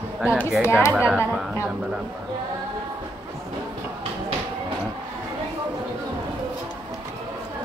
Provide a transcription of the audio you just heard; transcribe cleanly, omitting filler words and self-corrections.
Bagus Tanya kayak gambar ya, gambaran kamu. apa, Gambar apa. Ya.